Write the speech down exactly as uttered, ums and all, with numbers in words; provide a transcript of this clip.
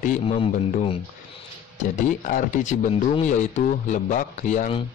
Membendung. Jadi arti Cibendung yaitu lebak yang